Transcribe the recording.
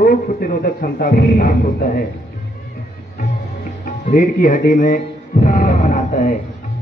रोग प्रतिरोधक क्षमता का विकास होता है। रीढ़ की हड्डी में लचीलापन आता है।